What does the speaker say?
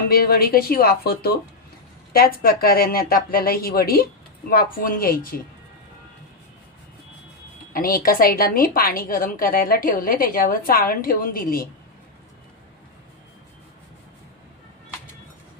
कोथिंबीर वडी कशी वाफवतो त्याच प्रकाराने आता आपल्याला ही वडी वाफवून घ्यायची. आणि एका साईडला मी पाणी गरम करायला ठेवले, त्याच्यावर चाळण ठेवून दिली.